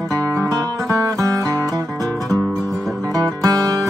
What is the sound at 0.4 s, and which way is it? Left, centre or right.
Music, right.